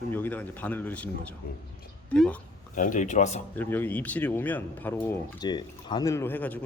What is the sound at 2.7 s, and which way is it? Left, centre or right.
Speech, left.